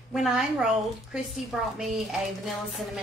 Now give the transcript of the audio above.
When I enrolled, Christy brought me a vanilla cinnamon